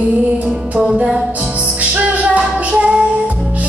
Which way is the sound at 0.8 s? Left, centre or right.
Centre.